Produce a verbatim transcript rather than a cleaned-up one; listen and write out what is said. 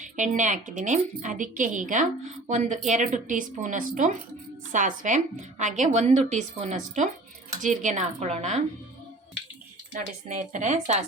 ಎಣ್ಣೆ ಹಾಕಿದ್ದೀನಿ. ಅದಕ್ಕೆ ಈಗ ಒಂದು ಎರಡು ಟೀ ಸ್ಪೂನಷ್ಟು ಸಾಸಿವೆ, ಹಾಗೆ ಒಂದು ಟೀ ಸ್ಪೂನಷ್ಟು ಜೀರಿಗೆನ ಹಾಕ್ಕೊಳ್ಳೋಣ. ನೋಡಿ ಸ್ನೇಹಿತರೆ, ಸಾಸಿವೆ.